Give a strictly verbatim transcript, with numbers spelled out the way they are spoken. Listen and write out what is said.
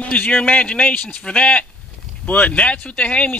Use your imaginations for that. But that's what the Hemi